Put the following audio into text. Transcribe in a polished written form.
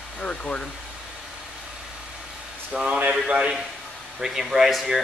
We're recording. What's going on, everybody? Ricky and Bryce here.